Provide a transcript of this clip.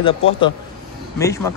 Da porta, ó, mesmo.